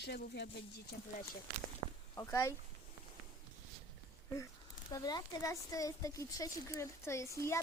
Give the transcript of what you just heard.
Grzybów, jak będziecie w lesie. Okej? Dobra, teraz to jest taki trzeci grzyb, to jest.